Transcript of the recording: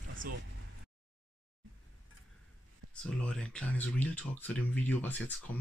Ach so. So Leute, ein kleines Real Talk zu dem Video, was jetzt kommt.